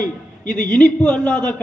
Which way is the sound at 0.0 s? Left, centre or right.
Centre.